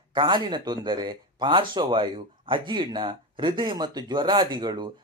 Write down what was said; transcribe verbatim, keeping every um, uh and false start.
ಕಾಲಿನ ತೊಂದರೆ, ಪಾರ್ಶ್ವವಾಯು, ಅಜೀರ್ಣ, ಹೃದಯ ಮತ್ತು ಜ್ವರಾದಿಗಳು.